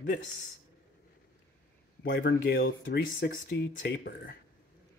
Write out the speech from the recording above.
This Wyvern Gale 360 Taper.